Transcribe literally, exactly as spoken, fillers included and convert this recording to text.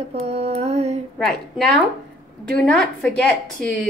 Right, now do not forget to.